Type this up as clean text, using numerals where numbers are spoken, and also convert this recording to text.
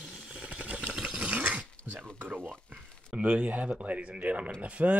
Does that look good or what? And there you have it, ladies and gentlemen. The first